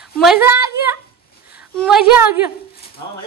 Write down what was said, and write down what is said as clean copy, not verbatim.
मजा आ गया, मजा आ गया।